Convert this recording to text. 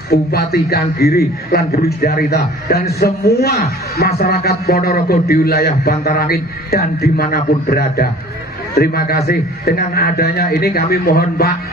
Bupati Kang Giri lan Bu Darita dan semua masyarakat Ponorogo di wilayah Bantarangin dan dimanapun berada. Terima kasih. Dengan adanya ini kami mohon Pak.